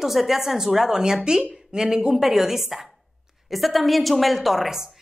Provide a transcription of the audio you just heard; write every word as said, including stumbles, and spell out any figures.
Se te ha censurado, ni a ti ni a ningún periodista. Está también Chumel Torres.